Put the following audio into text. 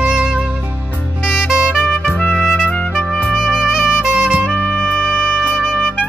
(no speech)